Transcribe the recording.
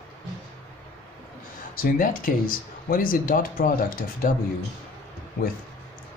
So in that case, what is the dot product of W with